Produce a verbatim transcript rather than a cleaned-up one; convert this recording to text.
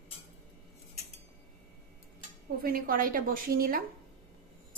ওভেনে কড়াইটা বসিয়ে নিলাম।